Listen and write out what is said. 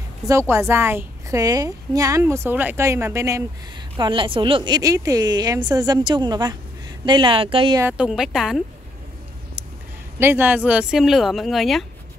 Dâu quả dài, khế, nhãn, một số loại cây mà bên em còn lại số lượng ít ít thì em sơ dâm chung nó vào. Đây là cây tùng bách tán. Đây là dừa xiêm lửa mọi người nhé.